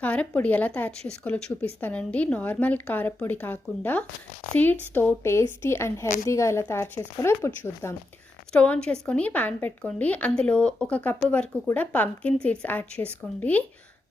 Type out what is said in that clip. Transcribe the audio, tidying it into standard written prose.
కారప్పొడి ఎలా తయారు చేసుకోవాలో చూపిస్తానండి. నార్మల్ కారప్పొడి కాకుండా సీడ్స్తో టేస్టీ అండ్ హెల్తీగా ఎలా తయారు చేసుకోవాలో ఇప్పుడు చూద్దాం. స్టవ్ ఆన్ చేసుకొని ప్యాన్ పెట్టుకోండి. అందులో ఒక కప్పు వరకు కూడా pumpkin seeds add చేసుకోండి.